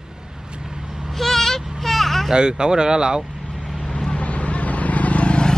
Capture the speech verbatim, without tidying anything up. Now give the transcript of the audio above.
Ừ, không có được ra lộ.